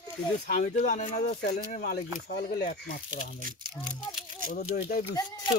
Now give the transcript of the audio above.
কিন্তু স্বামী তো জানে না যে চ্যানেলের মালিক সকাল গেলে একমাত্র আমি। ও তো ওইটাই বুঝতো।